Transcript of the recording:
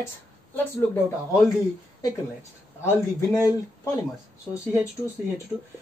Let's look at all the acrylates, all the vinyl polymers. So CH2, CH2.